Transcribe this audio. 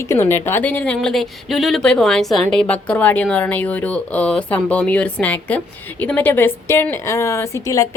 ക്കുന്നുണ്ട് കേട്ടോ. അത് കഴിഞ്ഞിട്ട് ഞങ്ങളിത് ലുലുവിൽ പോയി വാങ്ങിച്ചതാണ് ഈ ബക്കർവാടി എന്ന് പറയുന്ന ഈ ഒരു സംഭവം, ഈ ഒരു സ്നാക്ക്. ഇത് മറ്റേ വെസ്റ്റേൺ സിറ്റിയിലൊക്കെ.